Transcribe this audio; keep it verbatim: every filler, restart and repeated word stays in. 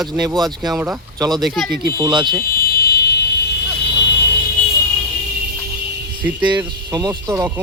আজ নেব আজকে আমরা। চলো দেখি কি কি ফুল আছে। শীতের সমস্ত রকম।